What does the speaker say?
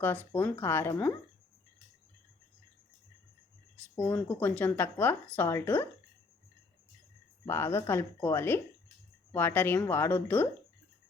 1 spoon కారము, స్పూన్కు కొంచెం తక్కువ సాల్ట్. బాగా కలుపుకోవాలి. వాటర్ ఏం వాడొద్దు.